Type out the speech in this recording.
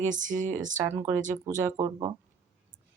গেছি স্নান করে যে পূজা করব।